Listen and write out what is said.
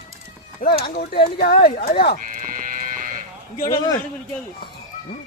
இல்ல, அங்க விட்டு எண்ணிக்கை. அழகா. இங்க விட நிக்காது.